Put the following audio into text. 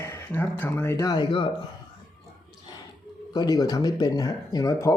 นะครับทำอะไรได้ก็ดีกว่าทำไม่เป็นนะฮะอย่างน้อยเพาะ